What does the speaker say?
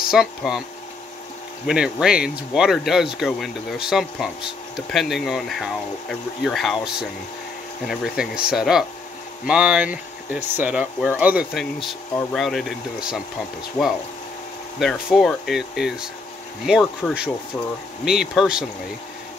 Sump pump, when it rains, water does go into those sump pumps, depending on how your house and everything is set up. Mine is set up where other things are routed into the sump pump as well. Therefore, it is more crucial for me personally.